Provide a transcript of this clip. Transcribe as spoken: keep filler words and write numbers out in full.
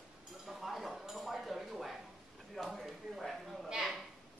Nó khoái dọc, nó khoái chơi cái quạt. Đi đâu thì cái quạt nó là. Nè.